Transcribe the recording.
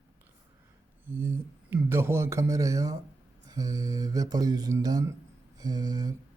Dahua kameraya web arayüzünden.